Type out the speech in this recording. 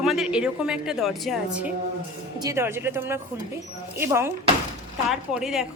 তোমাদের এরকম একটা দরজা আছে, যে দরজাটা তোমরা খুলবে এবং তারপরে দেখো।